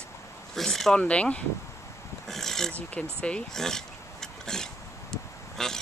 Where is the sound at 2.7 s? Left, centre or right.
Left.